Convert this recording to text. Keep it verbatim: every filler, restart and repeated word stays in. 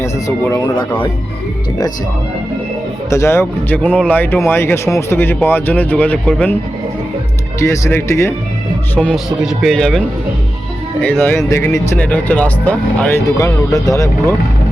এসে সব গোডাউনে রাখা হয়, ঠিক আছে। তা যাই হোক, যে কোনো লাইট ও মাইকের সমস্ত কিছু পাওয়ার জন্য যোগাযোগ করবেন টিএস ইলেকট্রিকে, সমস্ত কিছু পেয়ে যাবেন। এই দেখেন, দেখে নিচ্ছেন, এটা হচ্ছে রাস্তা আর এই দোকান রোডের ধারে পুরো।